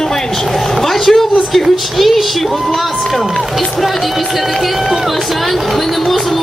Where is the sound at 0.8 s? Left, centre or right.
Centre.